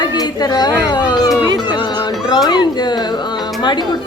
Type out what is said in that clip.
ಈ ತರ ಡ್ರಾಯಿಂಗ್ ಮಾಡಿ.